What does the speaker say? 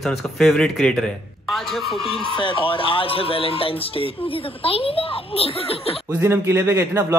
उसका favourite creator है। आज है 14 फेब और आज है वैलेंटाइंस डे। मुझे तो पता ही नहीं था। उस दिन हम किले पे गए थे ना, व्लॉग।